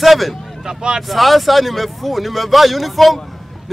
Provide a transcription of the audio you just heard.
7. Sasa nimevaa uniform.